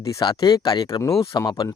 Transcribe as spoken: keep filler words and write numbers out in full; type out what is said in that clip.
સાથે કાર્યક્રમનું સમાપન.